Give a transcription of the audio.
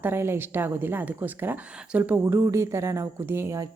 ಥರ ಎಲ್ಲ ಇಷ್ಟ ಆಗೋದಿಲ್ಲ. ಅದಕ್ಕೋಸ್ಕರ ಸ್ವಲ್ಪ ಉಡಿ ಉಡಿ ಥರ ನಾವು ಕುದಿ.